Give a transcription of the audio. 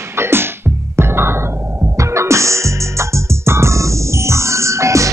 (no speech)